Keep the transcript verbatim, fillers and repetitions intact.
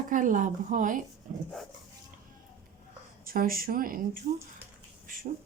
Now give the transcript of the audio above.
টাকায় লাভ হয় ছয়শো ইন্টু একশো।